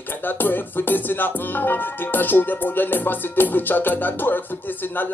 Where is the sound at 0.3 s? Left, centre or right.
Left.